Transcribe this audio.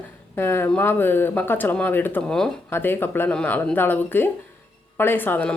மாவு மக்காச்சோள மாவு எடுத்தோமோ அதே கப்பில் நம்ம அந்த அளவுக்கு பழைய சாதம்.